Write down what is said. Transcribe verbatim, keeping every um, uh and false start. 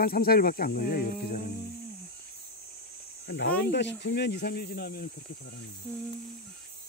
한 삼, 사 일밖에 안 걸려요, 이렇게 자라는 게. 나온다 싶으면 이, 삼 일 지나면 그렇게 자라는 거예요. 음.